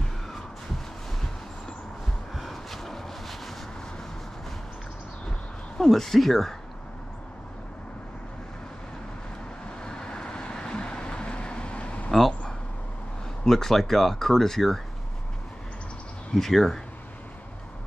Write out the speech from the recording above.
Oh, let's see here. Oh, looks like Kurt is here. He's here.